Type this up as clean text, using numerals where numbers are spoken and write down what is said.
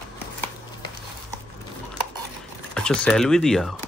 अच्छा सेल भी दिया।